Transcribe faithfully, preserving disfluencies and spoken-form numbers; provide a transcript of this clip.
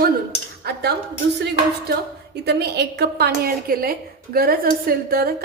म्हणून. आता दुसरी गोष्ट, इथं मी एक कप पाणी ॲड केलं आहे. गरज असेल तर.